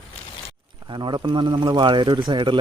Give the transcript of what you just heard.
അതിനോടൊപ്പം തന്നെ നമ്മൾ വാഴയുടെ ഒരു സൈഡിൽ